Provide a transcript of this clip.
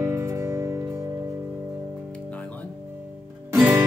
Nylon.